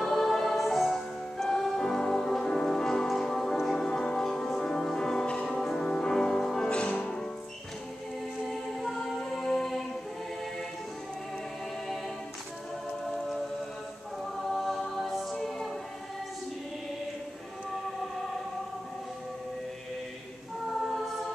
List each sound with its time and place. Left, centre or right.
0.0 s music: centre
6.7 s music: left
8.5 s music: centre
14.3 s music: centre
15.3 s choir: centre